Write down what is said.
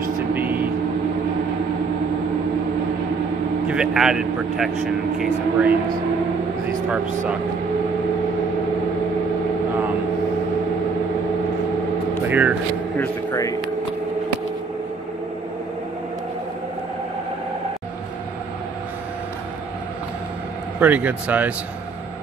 To give it added protection in case it rains, because these tarps suck. But here's the crate. Pretty good size.